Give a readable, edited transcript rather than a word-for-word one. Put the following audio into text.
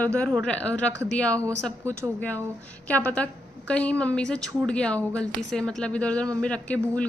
उधर रख दिया हो, सब कुछ हो गया हो, क्या पता कहीं मम्मी से छूट गया हो गलती से, मतलब इधर उधर मम्मी रख के भूल।